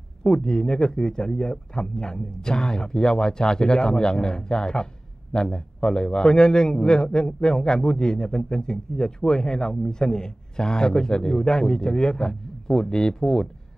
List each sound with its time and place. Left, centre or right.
0.2 s a man's voice: left